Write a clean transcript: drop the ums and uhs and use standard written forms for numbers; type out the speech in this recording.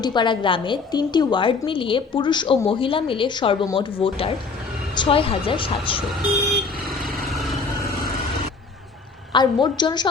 পাড়া গ্রামে তিনটি ওয়ার্ড মিলিয়ে পুরুষ ও মহিলা মিলে সর্বমোট ভোটার ৬,৭০০। আর মোট জনসংখ্যা।